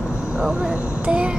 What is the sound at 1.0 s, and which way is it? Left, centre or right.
Speech, right.